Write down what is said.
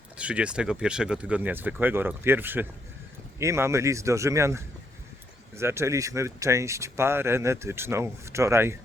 31 tygodnia zwykłego, rok pierwszy. I mamy list do Rzymian. Zaczęliśmy część parenetyczną wczoraj.